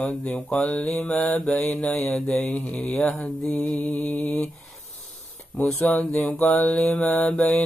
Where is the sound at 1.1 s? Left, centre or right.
Left.